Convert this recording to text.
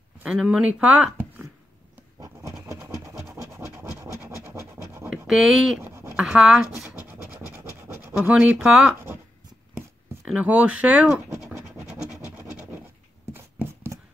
And a money pot. A bee, a hat, a honey pot, and a horseshoe.